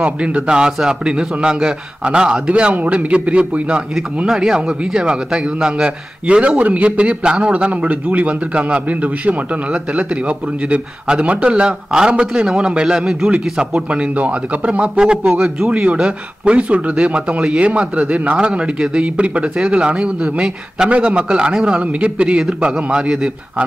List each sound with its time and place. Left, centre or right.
0.0 s a man's voice: right